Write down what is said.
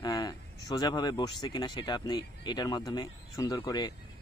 সোজাভাবে বসছে কিনা সেটা আপনি এটার মাধ্যমে সুন্দর করে।